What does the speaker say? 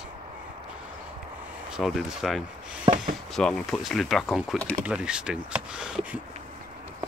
So I'll do the same. So I'm going to put this lid back on quickly, it bloody stinks.